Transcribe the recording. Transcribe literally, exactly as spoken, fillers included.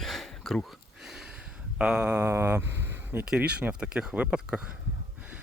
Круг. А яке рішення в таких випадках?